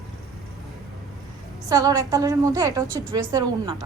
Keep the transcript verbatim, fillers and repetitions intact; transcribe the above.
সালোয়ার এক কালারের মধ্যে। এটা হচ্ছে ড্রেসের ওড়নাটা।